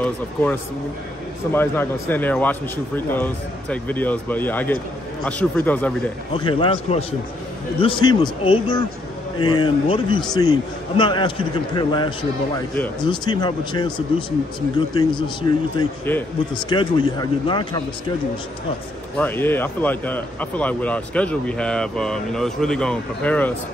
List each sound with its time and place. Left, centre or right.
0.0 s a man's voice: centre
6.3 s a man's voice: left
16.1 s speech: centre
16.6 s a man's voice: centre
19.1 s a man's voice: centre